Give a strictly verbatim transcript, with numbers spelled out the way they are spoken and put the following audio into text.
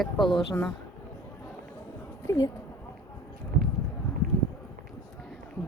Як положено. Привіт.